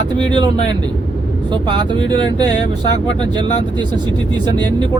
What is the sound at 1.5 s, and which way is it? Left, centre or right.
Speech, centre.